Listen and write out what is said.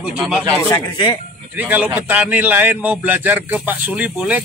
Menuju Makmur. Jadi kalau petani lain mau belajar ke Pak Suli boleh.